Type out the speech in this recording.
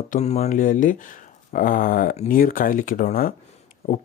ಮತ್ತೊಂದು ಬಾಣಲಿಯಲ್ಲಿ ನೀರು ಕಾಯ್ಲಿಕ್ಕಿಡೋಣ.